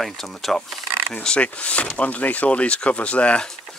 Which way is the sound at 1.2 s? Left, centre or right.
Left.